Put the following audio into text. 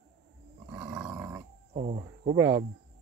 Ó, ficou brabo.